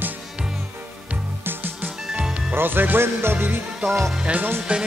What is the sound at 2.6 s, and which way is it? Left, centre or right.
Music, right.